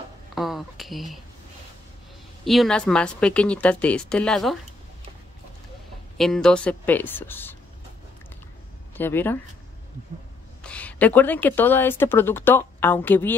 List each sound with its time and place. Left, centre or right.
0.3 s a sound: centre
2.4 s speech: centre
6.1 s speech: centre
8.9 s speech: centre
10.6 s a woman's voice: centre